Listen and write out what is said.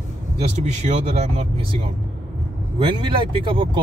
Just to be sure that I'm not missing out. When will I pick up a call?